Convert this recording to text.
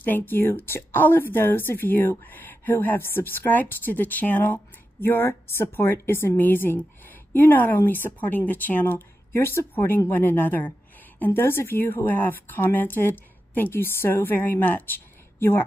Thank you to all of those of you who have subscribed to the channel. Your support is amazing. You're not only supporting the channel, you're supporting one another. And those of you who have commented, thank you so very much. You are